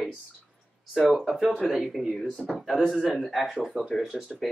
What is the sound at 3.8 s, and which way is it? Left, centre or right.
Speech, centre.